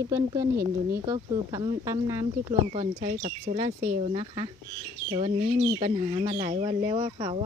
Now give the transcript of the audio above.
ที่เพื่อนๆเห็นอยู่นี้ก็คือปั๊มน้ำที่ครัวปอนใช้กับโซลาร์เซลล์นะคะ แต่วันนี้มีปัญหามาหลายวันแล้วว่าค่ะ